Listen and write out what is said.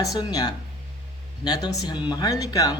Lason nga na itong si Maharlika ang